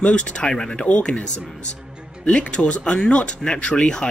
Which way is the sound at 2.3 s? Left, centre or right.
Left.